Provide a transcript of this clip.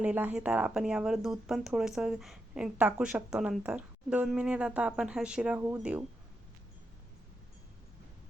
आलेला आहे, तर आपण यावर दूध पण थोडंसं टाकू शकतो नंतर. 2 मिनिट आता आपण हा शिरा होऊ देऊ.